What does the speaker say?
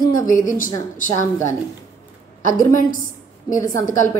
వేధించిన శ్యామ్ కానీ, అగ్రిమెంట్స్ మీద సంతకాలు.